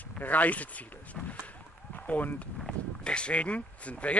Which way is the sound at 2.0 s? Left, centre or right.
Left.